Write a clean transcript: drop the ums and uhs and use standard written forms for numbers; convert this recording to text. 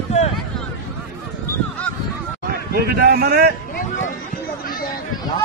Goed gedaan, mannen.